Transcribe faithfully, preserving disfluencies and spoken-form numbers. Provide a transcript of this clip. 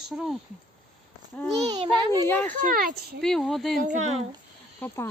Руки. Та Ні, мама не ні, я ще хоче. півгодинки буду копати.